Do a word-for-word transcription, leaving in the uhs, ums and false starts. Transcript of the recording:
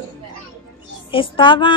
Estaba.